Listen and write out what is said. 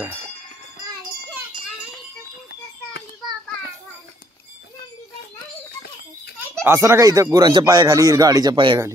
असं नका इथं गुरांच्या पायाखाली, गाडीच्या पायाखाली.